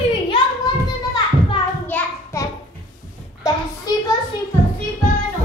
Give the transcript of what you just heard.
Young ones in the background, yeah, they're super, super, super annoying.